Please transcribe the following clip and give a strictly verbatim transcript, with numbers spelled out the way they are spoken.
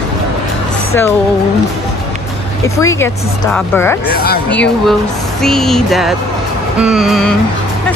So if we get to Starbucks, you will see that um,